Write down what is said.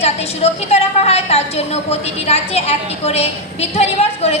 যাতে সুরক্ষিত রাখা হয় তার জন্য প্রতিটি রাজ্যে একটি করে বৃদ্ধ নিবাস গড়ে।